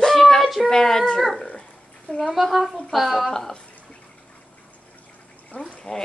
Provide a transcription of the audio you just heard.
You got your badger. Because I'm a Hufflepuff. Hufflepuff. Okay.